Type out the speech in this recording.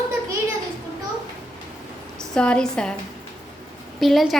Video తీసుకుంటూ. Sorry sir, పిల్లలు.